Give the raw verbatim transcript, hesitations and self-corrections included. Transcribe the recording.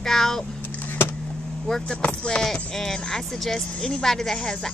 Out, worked up a sweat, and I suggest anybody that has an